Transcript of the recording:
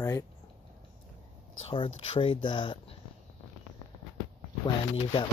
Right? It's hard to trade that when you've got